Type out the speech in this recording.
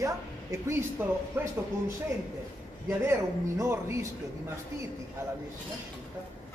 E questo consente di avere un minor rischio di mastiti alla messa in asciutta.